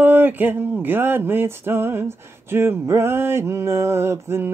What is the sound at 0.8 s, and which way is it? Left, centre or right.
Male singing, right.